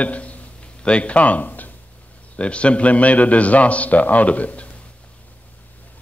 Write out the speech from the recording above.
They can't. They've simply made a disaster out of it.